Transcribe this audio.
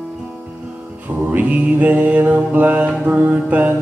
For even a blind bird by